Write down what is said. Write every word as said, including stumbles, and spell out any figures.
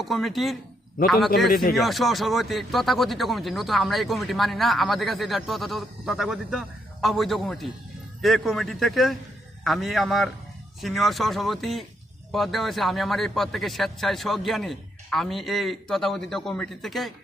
কমিটির আমাকে নতুন কমিটি থেকে। সিনিয়র সহসভাপতি, তথাকথিত কমিটি, নতুন, আমরা এই কমিটি মানি না, আমাদের কাছে এটা তথা- তথাকথিত অবৈধ কমিটি। এই কমিটি থেকে আমি আমার সিনিয়র সহসভাপতি পদ দেওয়া হয়েছে। আমি আমার এই পদ থেকে স্বেচ্ছায় স্বজ্ঞানে আমি এই তথাকথিত কমিটি থেকে।